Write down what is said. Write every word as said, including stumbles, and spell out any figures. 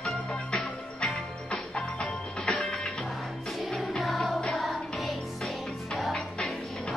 Want to know what makes things go? If you